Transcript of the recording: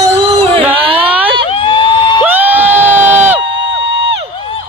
Nine.